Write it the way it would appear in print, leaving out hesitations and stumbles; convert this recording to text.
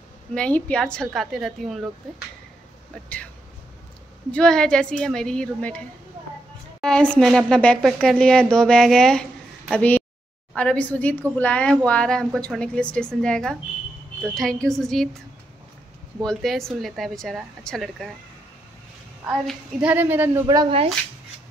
मैं ही प्यार छलकाते रहती हूँ उन लोग पे, बट जो है जैसी है मेरी ही रूममेट है। गाइस मैंने अपना बैग पैक कर लिया है, 2 बैग है अभी। और अभी सुजीत को बुलाया है, वो आ रहा है हमको छोड़ने के लिए, स्टेशन जाएगा। तो thank you Sujit, बोलते हैं सुन लेता है बेचारा, अच्छा लड़का है। और इधर है मेरा नुबड़ा भाई।